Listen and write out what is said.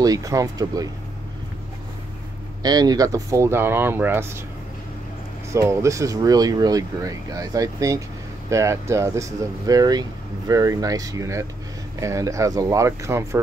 Comfortably. And you got the fold down armrest. So this is really, really great, guys. I think that this is a very, very nice unit, and it has a lot of comfort.